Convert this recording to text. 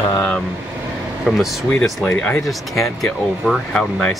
From the sweetest lady. I just can't get over how nice